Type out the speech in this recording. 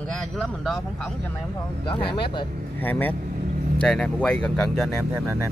Ra dữ lắm, mình đo phỏng phỏng cho anh em thôi, cỡ 2 mét rồi. 2 mét. Đây anh em quay cận cận cho anh em thêm nè anh em.